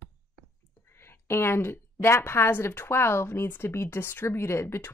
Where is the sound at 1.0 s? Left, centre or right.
Left.